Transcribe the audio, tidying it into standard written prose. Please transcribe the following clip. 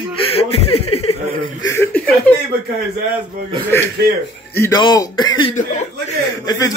I can't even cut his ass, bro. He doesn't care. He don't. He don't. Look at him. If it's